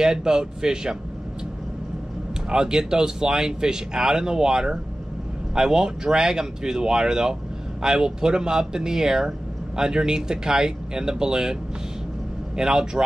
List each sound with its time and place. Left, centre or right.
0.0 s speech: right
2.5 s speech: centre
12.5 s speech: centre